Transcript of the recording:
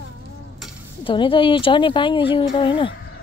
Tụi này tôi cho này bao nhiêu dư thôi nè.